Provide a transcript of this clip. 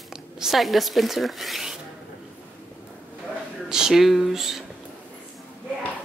Sack dispenser. Shoes.